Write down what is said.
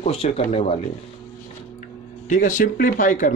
Question करने वाले हैं, ठीक है, सिंप्लीफाई करना।